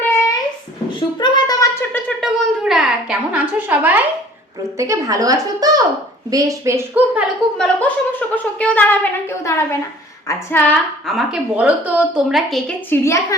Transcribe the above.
Friends, সুপ্রভাত আমার ছোট্ট ছোট্ট বন্ধুরা, কেমন আছো সবাই? প্রত্যেকে ভালো আছো তো? বেশ বেশ, খুব ভালো খুব ভালো। বসো বসো বসো, কেউ দাঁড়াবে না, কেউ দাঁড়াবে না। আচ্ছা আমাকে বলো তো, তোমরা কে কে চিড়িয়াখানা